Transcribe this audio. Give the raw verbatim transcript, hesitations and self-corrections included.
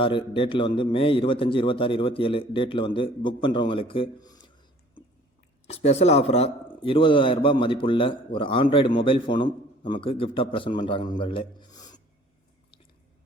ஆறு டேட்டில் வந்து மே இருபத்தஞ்சி, இருபத்தாறு, இருபத்தி ஏழு டேட்டில் வந்து புக் பண்ணுறவங்களுக்கு ஸ்பெஷல் ஆஃபராக இருபதாயிரம் ரூபாய் மதிப்புள்ள ஒரு ஆண்ட்ராய்டு மொபைல் ஃபோனும் நமக்கு கிஃப்டாக ப்ரெசென்ட் பண்ணுறாங்க நண்பர்களே.